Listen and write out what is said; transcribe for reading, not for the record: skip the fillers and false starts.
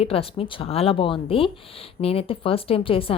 Trust me, చాలా బాగుంది. నేనైతే ఫస్ట్ టైం చేశాను.